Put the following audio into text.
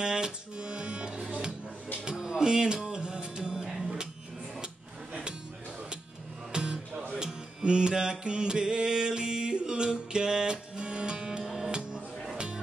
That's right in all I've done. And I can barely look at you.